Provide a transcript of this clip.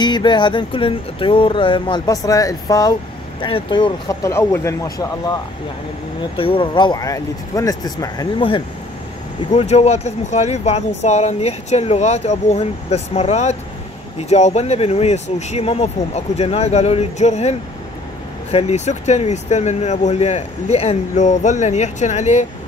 هذين كلهن طيور مال بصره الفاو، يعني الطيور الخط الأول ذن ما شاء الله، يعني من الطيور الروعة اللي تتونس تسمعهن. المهم يقول جوا ثلاث مخاليف بعضهم صارن يحجن لغات ابوهن، بس مرات يجاوبن بنويص وشي ما مفهوم. اكو جناي قالوا لي جرهن خلي سكتن ويستلمن من ابوهن، لأن لو ظلن يحجن عليه.